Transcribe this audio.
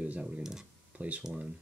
Is that we're going to place one.